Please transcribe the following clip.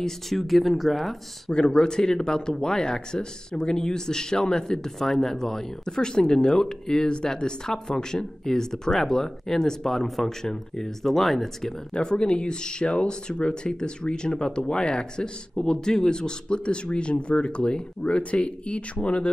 These two given graphs. We're going to rotate it about the y-axis, and we're going to use the shell method to find that volume. The first thing to note is that this top function is the parabola, and this bottom function is the line that's given. Now, if we're going to use shells to rotate this region about the y-axis, what we'll do is we'll split this region vertically, rotate each one of